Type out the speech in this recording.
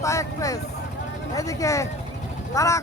Express. এদিকে তারা।